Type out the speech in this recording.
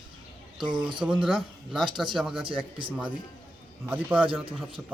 তো সব বন্ধুরা, লাস্ট আছে আমার কাছে এক পিস মাদি। মাদি পাওয়া যেন তোমার সবচেয়ে।